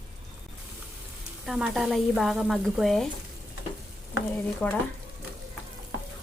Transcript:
టమాటాలు అవి బాగా మగ్గిపోయాయి. గ్రేవీ కూడా.